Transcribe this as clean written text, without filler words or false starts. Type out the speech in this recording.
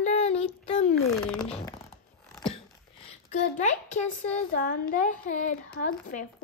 Underneath the moon. Good night kisses on the head, hug.